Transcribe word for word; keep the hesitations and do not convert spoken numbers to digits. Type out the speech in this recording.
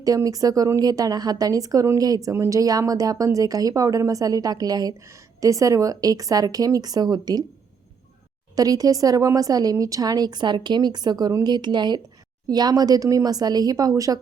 ते मिक्स करून घेताना हातानेच करून घ्यायचं, म्हणजे यामध्ये आपण जे काही पावडर मसाले टाकले आहेत ते सर्व एकसारखे मिक्स होतील. तर इथे सर्व मसाले मी छान एकसारखे मिक्स करून घेतले आहेत. यामध्ये तुम्ही मसालेही पाहू शकता.